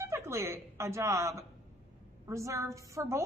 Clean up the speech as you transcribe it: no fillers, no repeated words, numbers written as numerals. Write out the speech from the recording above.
Typically a job reserved for boys.